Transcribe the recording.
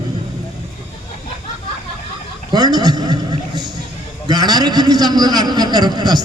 पण गाणारे किती चांगलं नाटक करत असतात.